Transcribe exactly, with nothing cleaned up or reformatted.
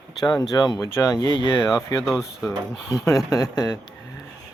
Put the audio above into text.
Can can bu can, ye ye, afiyet olsun.